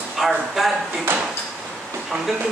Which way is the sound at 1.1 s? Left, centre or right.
Right.